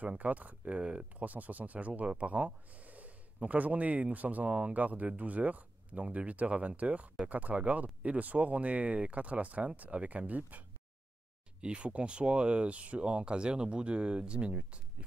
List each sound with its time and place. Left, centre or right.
0.1 s speech: right
11.6 s speech: right